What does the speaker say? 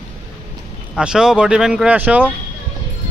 আসো, body bend করে আসো।